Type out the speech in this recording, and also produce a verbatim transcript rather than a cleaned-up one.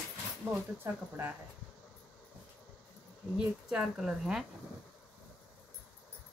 बहुत अच्छा कपड़ा है। ये चार कलर हैं।